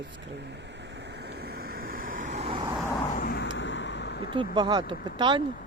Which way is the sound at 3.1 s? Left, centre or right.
Left.